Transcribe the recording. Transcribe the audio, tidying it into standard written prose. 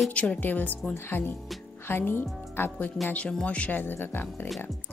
एक छोटा टेबलस्पून हनी। हनी आपको एक नेचुरल मॉइस्चराइजर का काम करेगा।